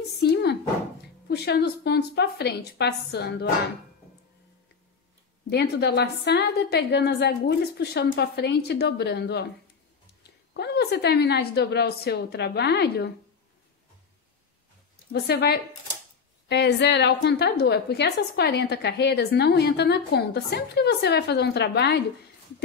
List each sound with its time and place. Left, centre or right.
0.2 s a sound: left
1.2 s a woman's voice: left
5.5 s a woman's voice: left
10.5 s a woman's voice: left
15.1 s a woman's voice: left